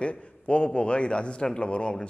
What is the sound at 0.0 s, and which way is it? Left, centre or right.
A man's voice, left.